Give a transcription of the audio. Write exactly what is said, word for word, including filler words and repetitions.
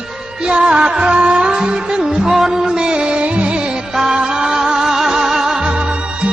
ยากไร้ถึงคนเมตตา